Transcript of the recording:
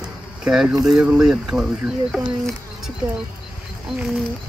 Casualty of a lid closure. You're going to go.